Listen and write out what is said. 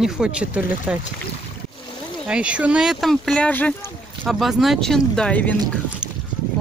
Не хочет улетать. А еще на этом пляже обозначен дайвинг.